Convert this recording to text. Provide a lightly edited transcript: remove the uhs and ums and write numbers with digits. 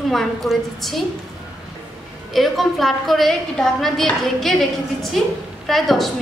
ময়াম করে দিচ্ছি। এরকম ফ্ল্যাট করে একটি ঢাকনা দিয়ে ঢেকে রেখে দিচ্ছি প্রায় 10 মিনিট।